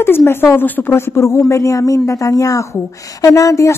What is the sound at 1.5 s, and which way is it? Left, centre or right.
Speech, left.